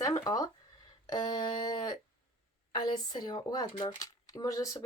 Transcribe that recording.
O, ale serio, ładna. I można sobie